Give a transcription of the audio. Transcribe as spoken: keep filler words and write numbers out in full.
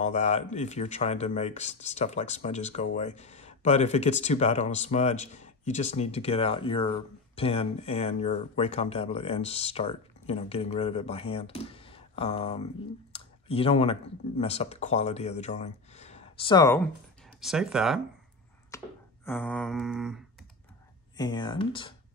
All that if you're trying to make stuff like smudges go away. But if it gets too bad on a smudge, you just need to get out your pen and your Wacom tablet and start, you know, getting rid of it by hand. Um, you don't want to mess up the quality of the drawing. So save that. Um, and